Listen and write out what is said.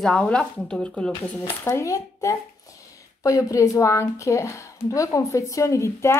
Bresaola, appunto per quello ho preso le scagliette. Poi ho preso anche due confezioni di tè.